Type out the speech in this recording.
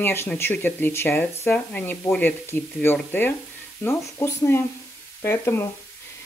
Конечно, чуть отличаются, они более такие твердые, но вкусные. Поэтому